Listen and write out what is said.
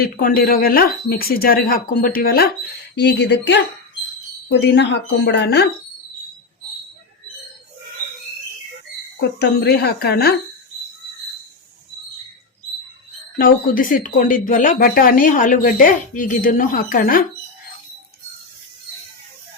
ಇಟ್ಕೊಂಡಿರೋವೆಲ್ಲ mixie ಜಾರಿಗೆ ಹಾಕ್ಕೊಂಬಿಟ್ಟಿವಲ್ಲ, ಈಗ ಇದಕ್ಕೆ ಪುದೀನ ಹಾಕ್ಕೊಂಬಿಡೋಣ, ಕೊತ್ತಂಬರಿ ಹಾಕೋಣ. ನಾವು ಕುದಿಸಿಟ್ಕೊಂಡಿದ್ವಲ್ಲ ಬಟಾಣಿ, ಆಲೂಗಡ್ಡೆ, ಈಗ ಇದನ್ನು ಹಾಕೋಣ.